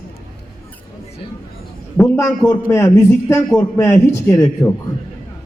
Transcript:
Bundan korkmaya, müzikten korkmaya hiç gerek yok.